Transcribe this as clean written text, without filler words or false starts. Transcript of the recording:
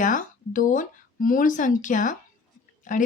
दोन मूळ संख्या आणि.